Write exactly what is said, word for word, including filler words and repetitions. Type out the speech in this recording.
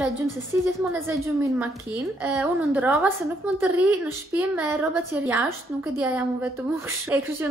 Gjumë se si gjithmonë e zë gjumin në makinë. E, unë ndrova se nuk mund të rri në shtëpi me rroba që jashtë, nuk e di a jam unë vetëm unë kështu. E kështu që.